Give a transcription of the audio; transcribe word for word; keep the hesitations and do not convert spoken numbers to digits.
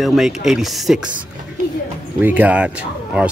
They'll make eighty-six. We got our